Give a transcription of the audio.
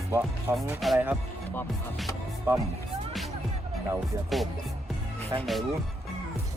เบาะของอะไรครับ ป้อมครับ ป้อม เต่าเสือโคก ข้างไหนวุ